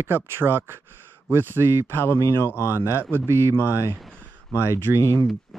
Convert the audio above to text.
Pickup truck with the Palomino on. That would be my dream.